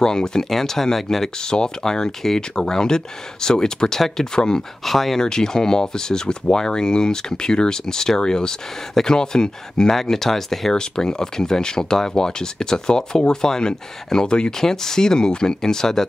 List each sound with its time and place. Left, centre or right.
0.0 s speech: centre
1.4 s speech: centre
4.8 s speech: centre
5.2 s speech: centre
10.8 s speech: centre
14.6 s speech: centre